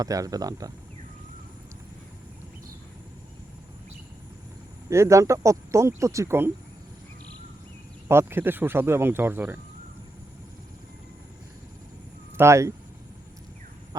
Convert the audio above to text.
হাতে আসবে ধানটা। এই ধানটা অত্যন্ত চিকন, ভাত খেতে সুস্বাদু এবং ঝরঝরে। তাই।